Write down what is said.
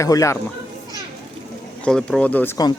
Регулярно, коли проводились конкурси.